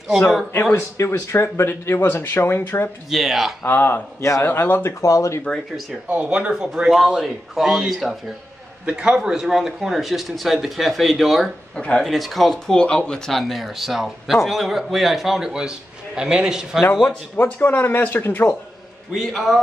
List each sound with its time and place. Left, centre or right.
0.7 s speech: left
1.1 s speech: left
3.1 s speech: centre
3.6 s speech: left
4.4 s speech: left
5.0 s speech: left
6.0 s speech: centre
6.5 s speech: centre
11.4 s speech: centre
12.0 s speech: centre
12.8 s speech: centre
13.3 s a man's voice: centre
17.4 s speech: left
19.3 s speech: centre